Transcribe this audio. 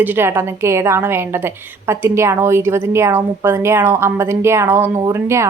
വെച്ചിട്ട് കേട്ടോ നിങ്ങൾക്ക് ഏതാണ് വേണ്ടത്, 10-ന്റെ ആണോ 20-ന്റെ ആണോ 30-ന്റെ ആണോ 50-ന്റെ ആണോ 100-ന്റെ ആണോ.